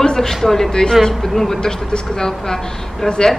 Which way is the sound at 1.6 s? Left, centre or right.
Left.